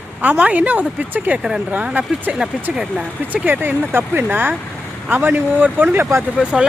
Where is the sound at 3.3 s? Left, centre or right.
Right.